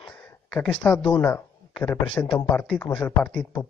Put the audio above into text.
Que aquesta dona que representa un partit com és el Partit Popular.